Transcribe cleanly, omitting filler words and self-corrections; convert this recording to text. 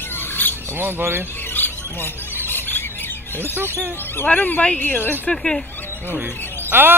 Come on, buddy. Come on. It's okay. Let him bite you. It's okay. No,